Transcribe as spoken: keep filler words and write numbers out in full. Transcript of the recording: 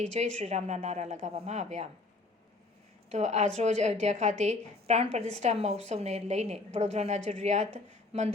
જય શ્રીરામના નારા લગાવવામાં આવ્યા. તો આજરોજ અયોધ્યા ખાતે પ્રાણ પ્રતિષ્ઠા મહોત્સવને લઈને વડોદરાના જરૂરિયાતમંદો.